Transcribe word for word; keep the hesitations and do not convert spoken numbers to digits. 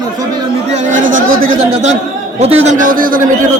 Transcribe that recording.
সব মিডিয়া যান, ওদিকে যান, যান, ওদিকে যান, ওদিকে যান, মিডিয়া।